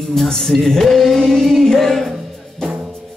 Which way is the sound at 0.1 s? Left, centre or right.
Centre.